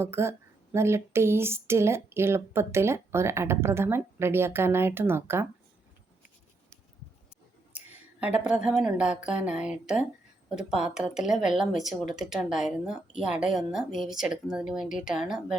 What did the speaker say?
നമുക്ക് നല്ല ടേസ്റ്റിൽ എളുപ്പത്തിൽ ഒരു അടപ്രഥമൻ റെഡിയാക്കാനായിട്ട് നോക്കാം. അടപ്രഥമൻ ഉണ്ടാക്കാനായിട്ട് ഒരു പാത്രത്തിൽ വെള്ളം വെച്ച് കൊടുത്തിട്ടുണ്ടായിരുന്നു. ഈ അടയൊന്ന് വേവിച്ചെടുക്കുന്നതിന് വേണ്ടിയിട്ടാണ്.